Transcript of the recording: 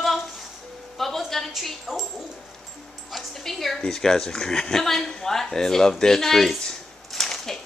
Bobo's got a treat. Oh, oh. Watch the finger. These guys are great. Come on. What? They love their treats. Okay.